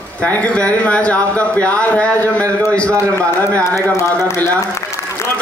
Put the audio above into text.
Thank you very much. आपका प्यार है जो मेरे को इस बार अम्बाला में आने का मौका मिला।